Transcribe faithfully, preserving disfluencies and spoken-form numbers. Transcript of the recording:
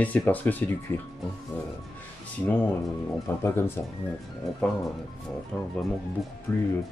C'est parce que c'est du cuir, hein. Euh, sinon, euh, on peint pas comme ça. On, on peint, on peint vraiment beaucoup plus.